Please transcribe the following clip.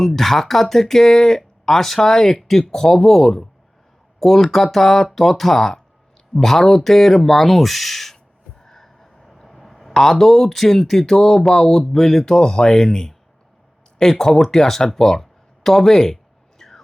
ঢাকা থেকে আসা একটি খবর কলকাতা তথা ভারতের মানুষ আদৌ চিন্তিত বা উদ্বেলিত হয়নি এই খবরটি আসার পর। তবে